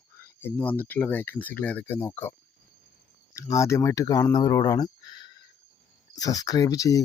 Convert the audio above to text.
ഇന്ന് വന്നിട്ടുള്ള വേക്കൻസികൾ ഏതൊക്കെ നോക്കാം. ആദ്യമായിട്ട് കാണുന്നവരോടാണ്, സബ്സ്ക്രൈബ് ചെയ്യുക.